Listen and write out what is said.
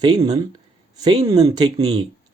Feynman, Feynman tekniği.